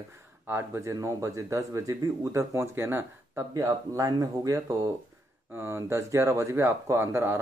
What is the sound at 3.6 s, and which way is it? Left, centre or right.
Speech, right.